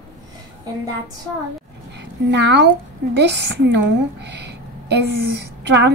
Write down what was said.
And that's all. Now this snow is